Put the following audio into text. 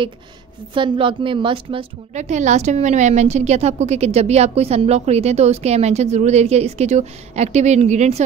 एक sun block में must product है। लास्ट टाइम मैंने मेंशन किया था आपको कि जब भी आप कोई सन ब्लॉक खरीदें तो उसके मेंशन ज़रूर दे दिया, इसके जो एक्टिव इंग्रेडिएंट्स।